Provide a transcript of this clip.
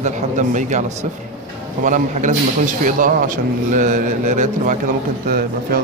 لحد ما يجي على الصفر. طبعا اهم حاجة لازم ما يكونش فيه اضاءه عشان القرايات اللي بعد كده ممكن تبقى فيها.